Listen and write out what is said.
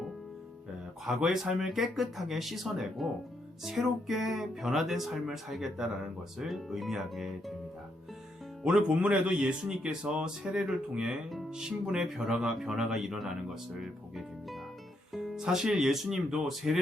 과거의 삶을 깨끗하게 씻어내고 새롭게 변화된 삶을 살겠다라는 것을 의미하게 됩니다. 오늘 본문에도 예수님께서 세례를 통해 신분의 변화가 일어나는 것을 보게 됩니다. 사실 예수님도 세례